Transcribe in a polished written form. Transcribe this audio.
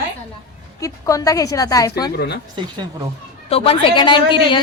की कोणता घेशील आता आयफोन? प्रो ना? 16 प्रो. तो पण सेकंड हँड की रिअल?